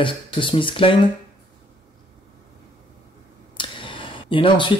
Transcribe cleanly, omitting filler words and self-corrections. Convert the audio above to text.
GlaxoSmithKline. Et là ensuite,